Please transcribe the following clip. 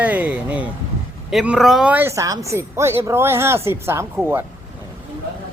ยนี่ M130โอ้ย M150 3ขวด